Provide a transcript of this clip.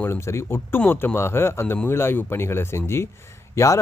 சரி, ஒட்டுமொத்தமாக அந்த மீளாய்வு பணிகளை செஞ்சு யார்